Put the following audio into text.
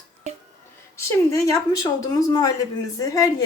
Şimdi yapmış olduğumuz muhallebimizi her yere